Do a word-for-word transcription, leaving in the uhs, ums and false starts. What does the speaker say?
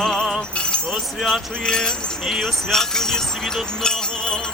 Освячує і освячує світ одного.